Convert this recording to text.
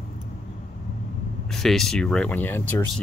Face you right when you enter, so